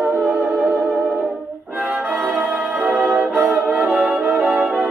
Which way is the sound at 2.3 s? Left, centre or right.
Right.